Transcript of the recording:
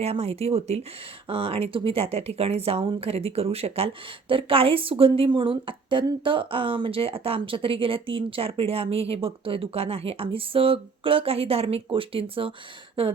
ह्या माहिती होतील आणि तुम्ही त्या त्या ठिकाणी जाऊन खरेदी करू शकाल. तर काळे सुगंधी म्हणून अत्यंत म्हणजे आता आमच्या तरी गेल्या 3-4 पिढ्या आम्ही हे बघतोय, दुकान आहे. आम्ही सगळं काही धार्मिक गोष्टींचं.